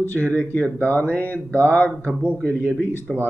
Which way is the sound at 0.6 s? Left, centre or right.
Left.